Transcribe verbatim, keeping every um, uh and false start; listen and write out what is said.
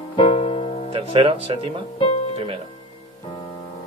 Tercera, séptima y primera.